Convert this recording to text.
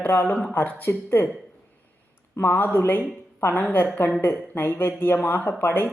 அர்ச்சித்து மாதுளை பனங்கற்கண்டு நைவேத்தியமாக.